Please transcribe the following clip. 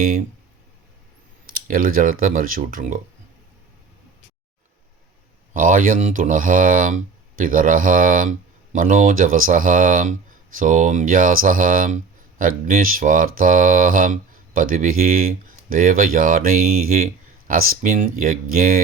எள்ளு ஜலத்தை மறிச்சு விட்ருங்கோ. ஆயந்துனஹ பிதரஹ மனோஜவசஹ சோம்யாசஹ அக்னிஷ்வார்த்தாஹ பதிபிஹி தேவயானைஹ அஸ்மின் யக்ஞே.